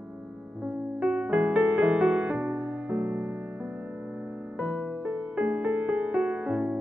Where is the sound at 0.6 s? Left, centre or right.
Right.